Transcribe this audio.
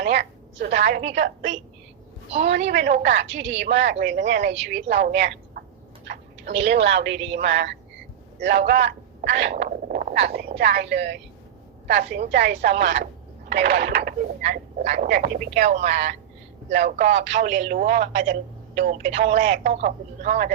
เนี้ยสุดท้ายพี่ก็เอ้ย โอ้นี่เป็นโอกาสที่ดีมากเลยนะเนี่ยในชีวิตเราเนี่ย มีเรื่องราวดีๆมา เราก็อ่ะ ตัดสินใจเลย ตัดสินใจสมัครในวันรุ่งขึ้นนะหลังจากที่พี่แก้วมา แล้วก็เข้าเรียนรู้ห้องอาจารย์โดมเป็นห้องแรกต้องขอบคุณห้องอาจารย์